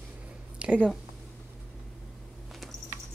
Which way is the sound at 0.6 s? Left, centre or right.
Right.